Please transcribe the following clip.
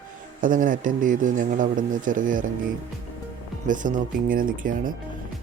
അതങ്ങനെ അറ്റൻഡ് ചെയ്ത് ഞങ്ങൾ അവിടെ നിന്ന് ചെറുകെ ഇറങ്ങി ബസ് നോക്കി ഇങ്ങനെ നിൽക്കുകയാണ്.